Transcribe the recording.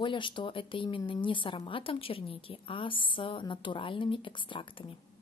Более, что это именно не с ароматом черники, а с натуральными экстрактами.